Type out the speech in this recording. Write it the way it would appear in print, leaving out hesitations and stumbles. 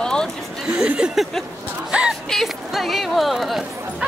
Y seguimos.